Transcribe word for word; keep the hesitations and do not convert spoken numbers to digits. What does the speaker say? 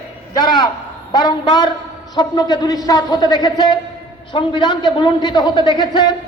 যারা বারংবার স্বপ্নকে ধূলিসাৎ হতে দেখেছে, সংবিধানকে ভুলুণ্ঠিত হতে দেখেছে।